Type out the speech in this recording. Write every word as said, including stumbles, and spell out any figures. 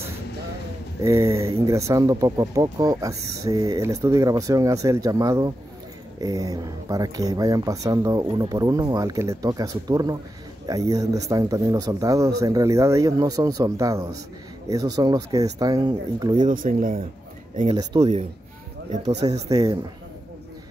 Eh, ingresando poco a poco, hace, el estudio de grabación hace el llamado eh, para que vayan pasando uno por uno al que le toca su turno. Ahí es donde están también los soldados. En realidad ellos no son soldados, esos son los que están incluidos en la, en el estudio. Entonces, este,